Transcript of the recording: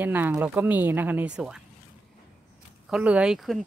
นางเราก็มีนะคะในสวน เขาเลื้อยขึ้น